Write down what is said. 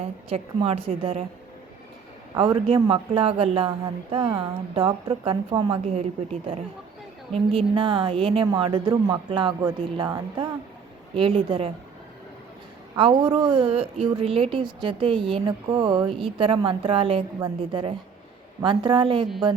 Check ಮಾಡಿಸಿದ್ದಾರೆ. ಅವ್ರಿಗೆ ಮಕ್ಕಳಾಗಲ್ಲ ಅಂತ ಡಾಕ್ಟ್ರು ಕನ್ಫರ್ಮಾಗಿ ಹೇಳಿಬಿಟ್ಟಿದ್ದಾರೆ. ನಿಮಗಿನ್ನ ಏನೇ ಮಾಡಿದ್ರೂ ಮಕ್ಕಳಾಗೋದಿಲ್ಲ ಅಂತ ಹೇಳಿದ್ದಾರೆ. ಅವರು ಇವ್ರ ರಿಲೇಟಿವ್ಸ್ ಜೊತೆ ಏನಕ್ಕೋ ಈ ಥರ ಮಂತ್ರಾಲಯಕ್ಕೆ ಬಂದಿದ್ದಾರೆ. ಮಂತ್ರಾಲಯಕ್ಕೆ ಬಂದು.